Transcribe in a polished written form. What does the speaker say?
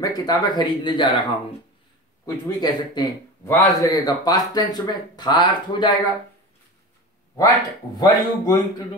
मैं किताबें खरीदने जा रहा हूं, कुछ भी कह सकते हैं। वाज लगेगा पास्ट टेंस में, था अर्थ हो जाएगा। What were you going to do?